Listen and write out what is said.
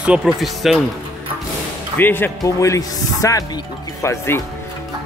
Sua profissão. Veja como ele sabe o que fazer.